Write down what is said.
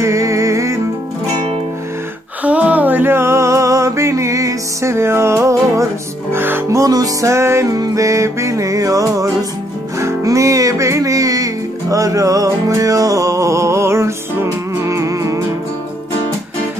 Hala beni seviyorsun, bunu sen de biliyorsun. Niye beni aramıyorsun?